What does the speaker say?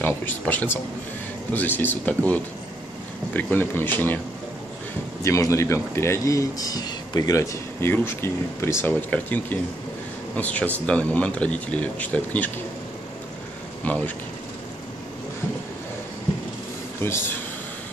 Хочется пошляться, то здесь есть вот такое вот прикольное помещение, где можно ребенка переодеть, поиграть в игрушки, порисовать картинки. Но сейчас в данный момент родители читают книжки малышки. То есть.